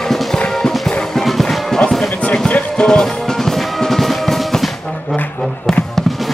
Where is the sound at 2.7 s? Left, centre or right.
Centre.